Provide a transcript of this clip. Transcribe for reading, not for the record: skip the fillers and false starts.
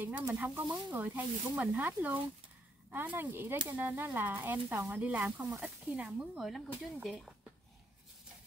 Đó mình không có mướn người thay gì của mình hết luôn. Đó, nó vậy đó, cho nên đó là em toàn là đi làm không mà ít khi nào mướn người lắm cô chú anh chị.